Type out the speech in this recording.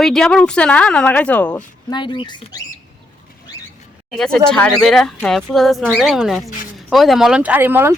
ওইটি আবার উঠছে না, না লাগাইছো? না, এটি উঠছে। ঠিক আছে, ঝাড় বেড়া। হ্যাঁ, পূজা দাস না যায় মনে হয়। ওই যে মলম, আরে মলম।